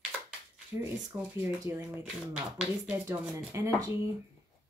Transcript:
Who is Scorpio dealing with in love? What is their dominant energy?